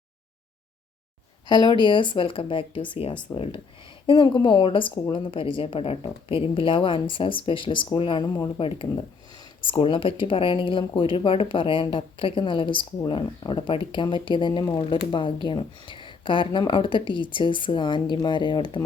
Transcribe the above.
Hello dears, welcome back to Siya's world. ഇന്ന് നമുക്ക് മോളുടെ സ്കൂളൊന്ന് പരിചയപ്പെടാം കേട്ടോ. പെരുമ്പിലാവ് അൻസാർ സ്പെഷ്യൽ സ്കൂളിലാണ് മോൾ പഠിക്കുന്നത്. സ്കൂളിനെ പറ്റി പറയുകയാണെങ്കിൽ നമുക്ക് ഒരുപാട് പറയാനുണ്ട്. അത്രയ്ക്ക് നല്ലൊരു സ്കൂളാണ്. അവിടെ പഠിക്കാൻ പറ്റിയത് തന്നെ മോളുടെ ഒരു ഭാഗ്യമാണ്. കാരണം അവിടുത്തെ ടീച്ചേഴ്സ്, ആൻറ്റിമാർ, അവിടുത്തെ